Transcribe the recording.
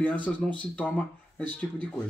Crianças não se toma esse tipo de coisa.